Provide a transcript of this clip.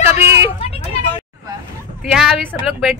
कभी तो यहाँ अभी सब लोग बैठ।